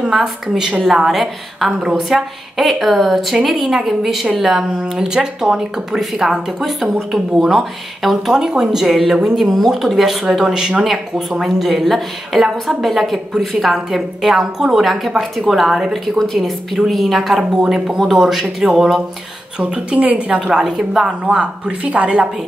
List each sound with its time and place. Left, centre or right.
0.0 s a woman's voice: centre
16.4 s a woman's voice: centre
19.6 s a woman's voice: right